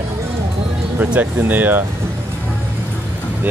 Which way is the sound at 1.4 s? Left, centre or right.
Right.